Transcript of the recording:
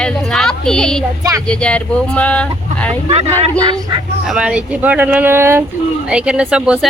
নাতি, যে যার বৌমা আর এই যে ভাগ্নি, আমার এই যে বড় ননদ, এখানে সব বসে।